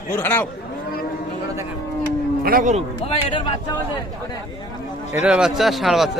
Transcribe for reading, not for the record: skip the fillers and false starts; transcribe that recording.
গরু হারাও হারাও গরু। এটার বাচ্চা ষাঁড় বাচ্চা।